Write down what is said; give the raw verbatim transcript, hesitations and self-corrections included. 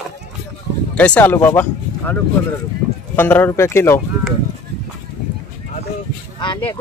कैसे आलू बाबा? आलू पंद्रह रुपये। पंद्रह रुपये किलो।